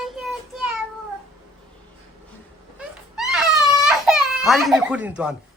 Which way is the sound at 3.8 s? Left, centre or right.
Centre.